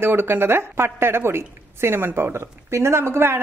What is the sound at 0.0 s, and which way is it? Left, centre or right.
Speech, right.